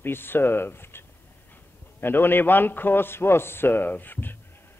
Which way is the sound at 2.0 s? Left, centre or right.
Left.